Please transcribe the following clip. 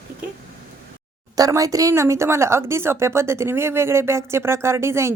ठीक आहे. तर मैत्रिणींनो, मी तुम्हाला अगदी सोप्या पद्धतीने वेगवेगळे बॅगचे प्रकार, डिझाईन.